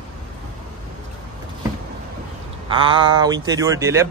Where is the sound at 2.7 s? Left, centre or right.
Centre.